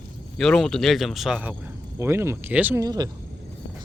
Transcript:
요런 것도 내일 되면 수확하고요. 오이는 뭐 계속 열어요.